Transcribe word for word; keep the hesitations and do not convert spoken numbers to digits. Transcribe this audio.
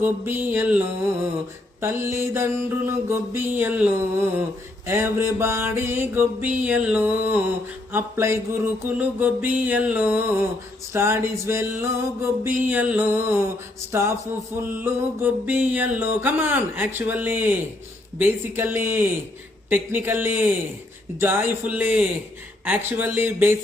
గొబ్బియ్యల్లో, తల్లిదండ్రులు గొబ్బియ్యల్లో, everybody గొబ్బియ్యల్లో, apply గురుకులు గొబ్బియ్యల్లో, studies వెల్లో గొబ్బియ్యల్లో, staff full గొబ్బియ్యల్లో. Come on, actually, basically, technically, joyfully, actually, basic.